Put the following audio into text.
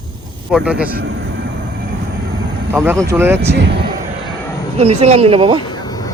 Border কাছে। তো আমরা এখন চলে যাচ্ছি। তো নিচে নামলি না বাবা।